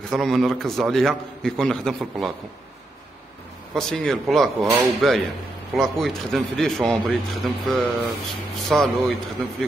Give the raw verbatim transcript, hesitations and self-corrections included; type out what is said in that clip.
أكثر ما نركز عليها يكون نخدم في ال placo. Façonner ال placo ها هو باين، placo يتخدم في les chambres، يتخدم في الصالو، يتخدم في.